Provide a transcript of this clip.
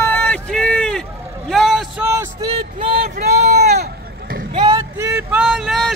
Έχει μια σωστή πλευρά με την Παλαιστίνη.